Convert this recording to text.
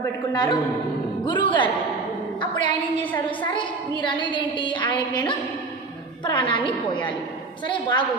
పెట్టుకున్నారు? గురువు గారు. అప్పుడు ఆయన ఏం చేశారు? సరే మీరు అనేది ఏంటి, ఆయనకి నేను ప్రాణాన్ని పోయాలి, సరే బాగుంది.